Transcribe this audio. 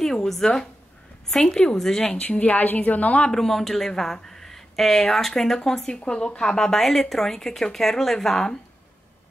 Usa. Sempre usa, gente. Em viagens eu não abro mão de levar. Eu acho que eu ainda consigo colocar a babá eletrônica que eu quero levar.